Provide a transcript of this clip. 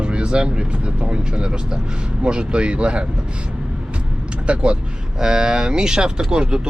Землю, і після того нічого не росте. Може, то і легенда. Так от, мій шеф також до того.